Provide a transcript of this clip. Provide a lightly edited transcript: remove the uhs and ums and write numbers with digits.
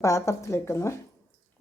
പാത്രത്തിലേക്കൊന്ന്.